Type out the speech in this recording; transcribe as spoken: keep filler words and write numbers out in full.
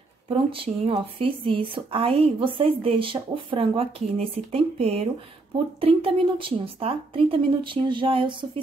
Prontinho, ó, fiz isso. Aí, vocês deixam o frango aqui nesse tempero por trinta minutinhos, tá? trinta minutinhos já é o suficiente.